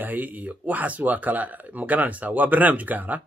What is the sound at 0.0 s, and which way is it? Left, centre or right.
Speech, right.